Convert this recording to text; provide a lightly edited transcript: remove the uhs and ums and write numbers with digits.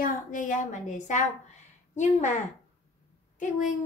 Do gây ra mệnh đề sau. Nhưng mà cái nguyên.